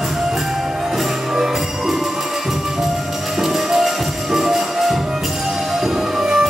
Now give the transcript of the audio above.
(no speech)